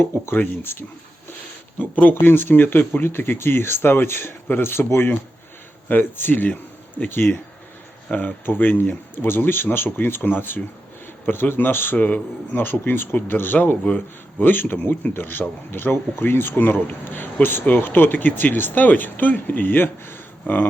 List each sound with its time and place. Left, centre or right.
0.0 s speech: left
1.8 s speech: left
5.9 s speech: left
7.1 s speech: left
11.9 s a man's voice: left
12.8 s speech: left